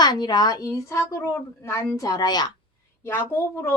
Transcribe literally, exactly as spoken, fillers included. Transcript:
아니라 이삭으로 난 자라야, 야곱으로.